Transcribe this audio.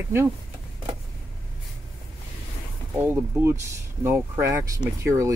New. All the boots, no cracks, material.